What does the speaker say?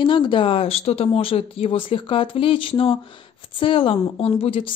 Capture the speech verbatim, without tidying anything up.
Иногда что-то может его слегка отвлечь, но в целом он будет.